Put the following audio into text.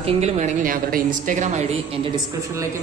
ആർക്കെങ്കിലും വേണമെങ്കിൽ ഞാൻ അവരുടെ ഇൻസ്റ്റാഗ്രാം ID എന്റെ ഡിസ്ക്രിപ്ഷനിലേക്ക്.